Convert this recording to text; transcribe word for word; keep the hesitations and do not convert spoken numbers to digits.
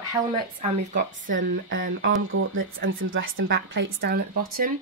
Helmets, and we've got some um, arm gauntlets and some breast and back plates down at the bottom.